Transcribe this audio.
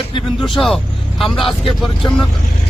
নেতৃবৃন্দ সহ আমরা আজকে পরিচ্ছন্ন।